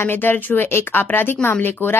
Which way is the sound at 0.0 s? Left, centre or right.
Left.